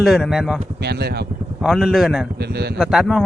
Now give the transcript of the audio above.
เลื่อนๆน่ะแม่นบ่ แม่นเลยครับ อ๋อเลื่อนๆน่ะ เลื่อนๆ เราตัดมา